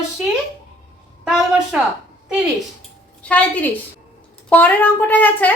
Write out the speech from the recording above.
তালবস্য 30, 37। পরের অঙ্কটাই আছে।